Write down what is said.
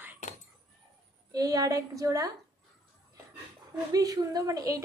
এই আর এক জোড়া, খুবই সুন্দর, মানে এইটা।